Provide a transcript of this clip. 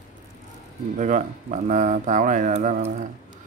Đây các bạn, bạn tháo này là ra.